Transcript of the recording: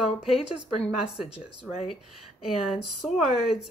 So pages bring messages, right? And swords